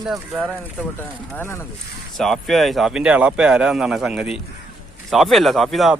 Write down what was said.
വേറെ ഇനത്തിൽപ്പെട്ട അതിനാണത്. സാഫിന്റെ എളാപ്പ ആരാന്നാണ് സംഗതി. സാഫി അല്ല, സാഫി.